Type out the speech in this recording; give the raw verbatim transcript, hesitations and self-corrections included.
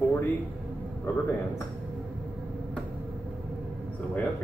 forty rubber bands. So way up here.